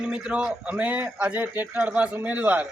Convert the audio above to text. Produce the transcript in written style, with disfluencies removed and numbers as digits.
મિત્રો, અમે આજે TET pass ઉમેદવાર.